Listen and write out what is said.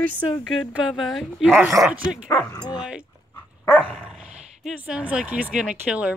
You're so good, Bubba. You're such a good boy. It sounds like he's going to kill her.